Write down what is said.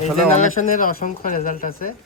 এই জেনারেশনের অসংখ্য রেজাল্ট আছে।